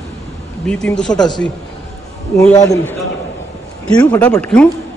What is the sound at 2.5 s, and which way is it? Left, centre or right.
Speech, centre.